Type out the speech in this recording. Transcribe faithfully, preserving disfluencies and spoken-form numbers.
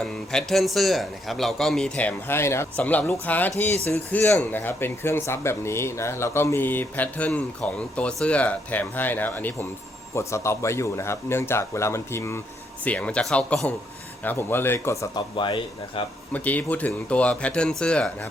Pattern เสื้อนะครับเราก็มีแถมให้นะครับสำหรับลูกค้าที่ซื้อเครื่องนะครับเป็นเครื่องซับแบบนี้นะเราก็มี pattern ของตัวเสื้อแถมให้นะครับอันนี้ผมกด stop ไว้อยู่นะครับ เนื่องจากเวลามันพิมพ์เสียงมันจะเข้ากล้องนะครับผมก็เลยกด stop ไว้นะครับเมื่อกี้พูดถึงตัว pattern เสื้อนะครับ